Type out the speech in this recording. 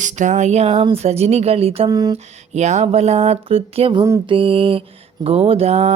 ఇష్టాయాం సజినిగళితం yeah బలాత్కృత్య భుంక్తే Goda.